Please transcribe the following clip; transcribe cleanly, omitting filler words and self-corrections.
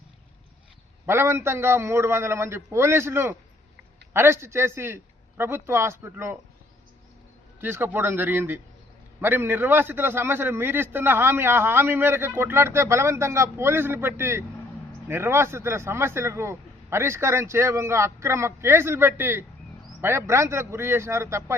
బలవంతంగా 300 మంది పోలీసులు అరెస్ట్ చేసి ప్రభుత్వ హాస్పిటల్లో తీసుకుపోవడం జరిగింది. మరి నిర్వాసితుల సమస్యలు మీరిస్తున్న హామీ, ఆ హామీ మేరకు కొట్లాడితే బలవంతంగా పోలీసులు పెట్టి నిర్వాసితుల సమస్యలకు పరిష్కారం చేయవంగా అక్రమ కేసులు పెట్టి భయభ్రాంతులకు గురి చేసినారు తప్ప.